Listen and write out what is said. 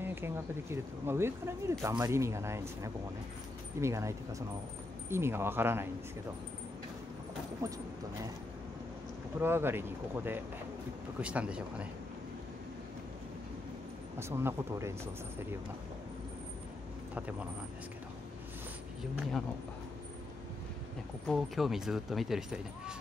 見学できると、まあ、上から見るとあんまり意味がないんですよね、ここね。意味がないというか、その意味がわからないんですけど、ここもちょっとね、お風呂上がりにここで一服したんでしょうかね。まあ、そんなことを連想させるような建物なんですけど、非常にね、ここを興味ずっと見てる人にね。